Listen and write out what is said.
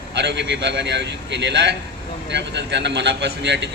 आरोग्य विभागाने आयोजित केलेला आहे. त्याबद्दल त्यांना मनापासून या ठिकाणी.